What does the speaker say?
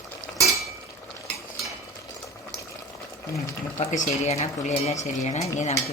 ഉപ്പൊക്കെ ശരിയാണ്, പുളിയെല്ലാം ശരിയാണ്. ഇനി നമുക്ക്